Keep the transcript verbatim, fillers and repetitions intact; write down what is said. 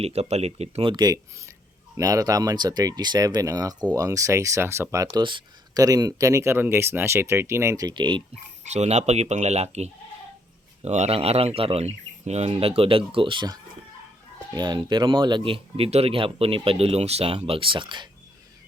Kapalit kay tungod kay narataman sa thirty-seven ang ako ang size sa sapatos. Karin kani karon guys na siya thirty-nine, thirty-eight. So napagi pang lalaki. So arang-arang karon, yun, dagko-dagko siya. Yan, pero mao lagi dito ra gihapon ni padulong sa bagsak.